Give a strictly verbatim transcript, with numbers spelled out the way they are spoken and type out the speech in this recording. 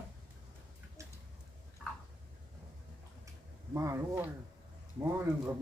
มารู้หมอหนึ่งก็